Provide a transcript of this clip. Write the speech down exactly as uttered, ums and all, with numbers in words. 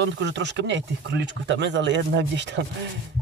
Początku, że troszkę mniej tych króliczków tam jest, ale jednak gdzieś tam.